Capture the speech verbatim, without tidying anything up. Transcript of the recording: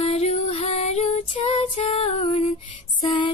하루하루 찾아오는.